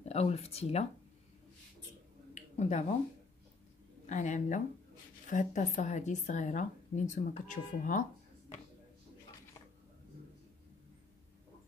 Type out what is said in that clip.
او الفتيله. ودابا غنعملو في هاد الطاسه هادي صغيرة اللي نتوما كتشوفوها.